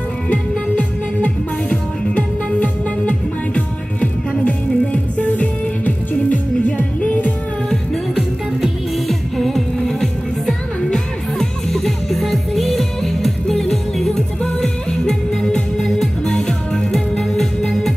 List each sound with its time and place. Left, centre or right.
0.3 s music: left
8.1 s music: centre
9.0 s music: centre